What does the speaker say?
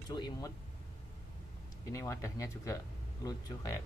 Lucu, imut. Ini wadahnya juga lucu kayak.